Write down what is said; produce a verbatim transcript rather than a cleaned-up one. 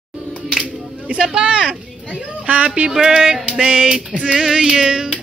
Isa pa! Happy birthday to you.